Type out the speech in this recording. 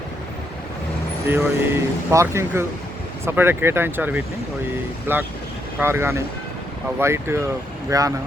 ఈ పార్కింగ్ సపరేట్గా కేటాయించారు వీటిని. ఈ బ్లాక్ కార్ కానీ, ఆ వైట్ వ్యాన్.